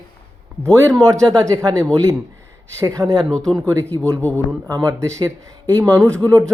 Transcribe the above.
বইয়ের মর্যাদা যেখানে মলিন, সেখানে আর নতুন করে কি বলবো বলুন। আমার দেশের এই মানুষগুলোর।